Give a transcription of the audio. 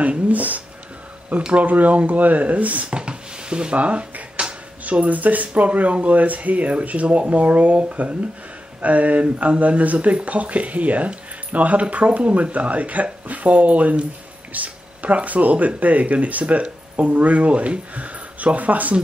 Of broderie anglaise for the back. So there's this broderie anglaise here, which is a lot more open, and then there's a big pocket here. Now I had a problem with that, it kept falling, it's perhaps a little bit big and it's a bit unruly, so I fastened